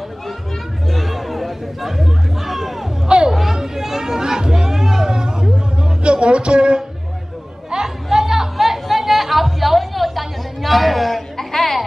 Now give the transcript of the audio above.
O. Ye ko tso. Menye afiawo nye o ta nye menya o. Ɛhɛn.